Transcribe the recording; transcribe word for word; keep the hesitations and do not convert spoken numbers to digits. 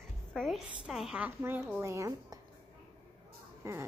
First, I have my lamp. Uh,